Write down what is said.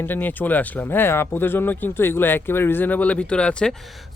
নিয়ে চলে আসলাম। হ্যাঁ, আপুদের জন্য কিন্তু এগুলো একেবারে রিজনেবলের ভিতরে আছে।